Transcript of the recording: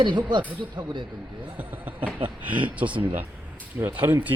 효과가 더 좋다고 그러던데요. 좋습니다. 다른.